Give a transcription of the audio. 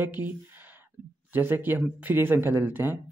कि जैसे कि हम फिर ये संख्या ले लेते हैं।